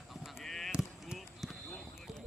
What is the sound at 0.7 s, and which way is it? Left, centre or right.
Basketball bounce, centre.